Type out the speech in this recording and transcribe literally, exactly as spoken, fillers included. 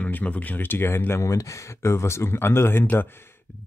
Noch nicht mal wirklich ein richtiger Händler im Moment, äh, was irgendein anderer Händler.